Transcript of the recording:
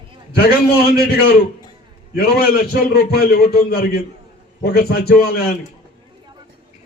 జగన్మోహన్ రెడ్డి గారు 20 లక్షల రూపాయలు ఇవ్వటం జరిగింది ఒక సచివాలయానికి.